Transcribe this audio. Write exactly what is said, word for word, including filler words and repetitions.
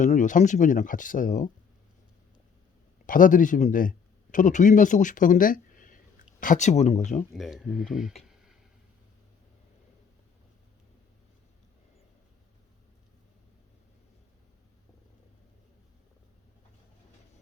요 삼십 변이랑 같이 써요. 받아들이시면 돼. 저도 두인변 쓰고 싶어요. 근데 같이 보는 거죠. 네. 여기도 이렇게.